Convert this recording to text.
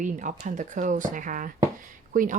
Queen of Pentacles นะคะ Queen of